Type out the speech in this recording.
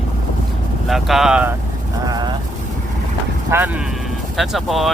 แล้วก็ ท่าน ทัศพล